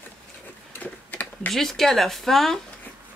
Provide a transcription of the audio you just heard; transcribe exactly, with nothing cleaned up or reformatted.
Jusqu'à la fin.